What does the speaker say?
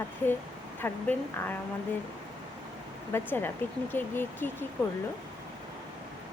সাথে থাকবেন। আর আমাদের বাচ্চারা পিকনিকে গিয়ে কি কি করলো।